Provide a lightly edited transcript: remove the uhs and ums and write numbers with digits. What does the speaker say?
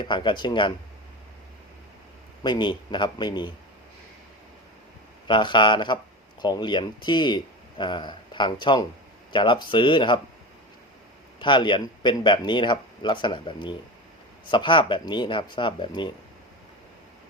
ผ่านการใช้งาน ไม่มีนะครับไม่มี ราคานะครับของเหรียญที่ทางช่องจะรับซื้อนะครับ ถ้าเหรียญเป็นแบบนี้นะครับ ลักษณะแบบนี้ สภาพแบบนี้นะครับ สภาพแบบนี้